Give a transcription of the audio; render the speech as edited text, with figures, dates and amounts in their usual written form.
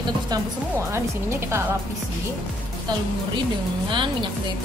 Kita tercampur semua, di sininya kita lapisi, kita lumuri dengan minyak zaitun.